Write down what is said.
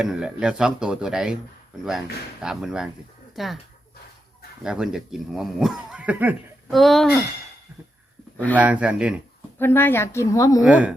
นั่นแหละแล้วสองตัวตัวใดเพิ่นวางตามเพิ่นวางสิ จ้ะ แล้วเพิ่นจะกินหัวหมู เออ เพิ่นวางซั่นเด้นี่ เพิ่นว่าอยากกินหัวหมู เออ